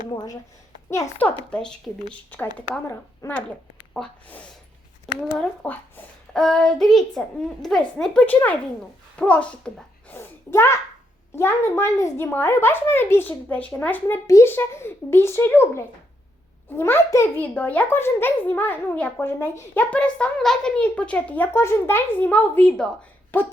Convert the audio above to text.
Може. Ні, 100 підписчиків більше. Чекайте, камера. На, блін. О. Ну зараз. О. Дивіться, дивись, не починай війну. Прошу тебе. Я нормально знімаю, бачиш, мене більше підписчиків, значить, мене більше, більше люблять. Знімайте відео. Я кожен день знімаю, ну я кожен день. Я перестав, ну дайте мені відпочити. Я кожен день знімав відео. По